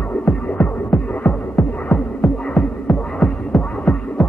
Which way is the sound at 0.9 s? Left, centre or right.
Left.